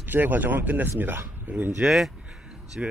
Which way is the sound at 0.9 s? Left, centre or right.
Right.